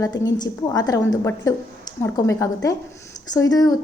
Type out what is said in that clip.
ತೆಂಗಿನ ಚಿಪ್ಪು, ಆ ಥರ ಒಂದು ಬಟ್ಲು ಮಾಡ್ಕೊಬೇಕಾಗುತ್ತೆ. ಸೊ ಇದು.